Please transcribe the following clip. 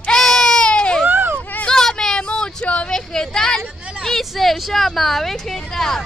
¡Eh! Come mucho vegetal y se llama Vegeta.